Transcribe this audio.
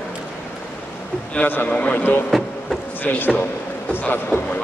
皆さんの思いと選手とスタッフの思い。